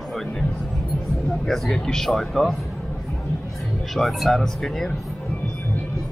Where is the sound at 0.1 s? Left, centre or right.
Centre.